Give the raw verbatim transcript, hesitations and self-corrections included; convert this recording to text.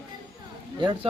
ಎರಡು.